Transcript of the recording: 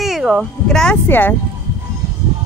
Digo, gracias.